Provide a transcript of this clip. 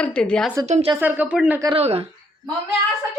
करते ती असं तुमच्यासारखं पुढनं करावं का? मम्मी असं.